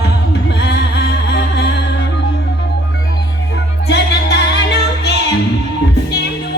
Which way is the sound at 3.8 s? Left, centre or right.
Left.